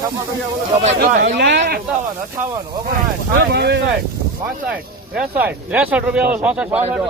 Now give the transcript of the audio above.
57, 58, 59, 60, 65, 63, 63 રૂપિયા, 64, 64.